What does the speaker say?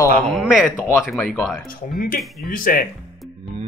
咩朵啊？請問呢個係？重擊羽蛇。